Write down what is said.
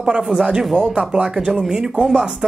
Parafusar de volta a placa de alumínio com bastante